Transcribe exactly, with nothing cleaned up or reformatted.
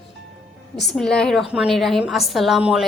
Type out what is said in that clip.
বিসমিল্লাহির রহমানির রাহিম। আসসালামু।